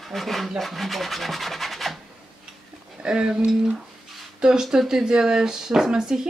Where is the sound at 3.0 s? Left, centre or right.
Right.